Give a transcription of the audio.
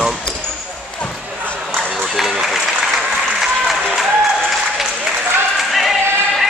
Den går till ingenting.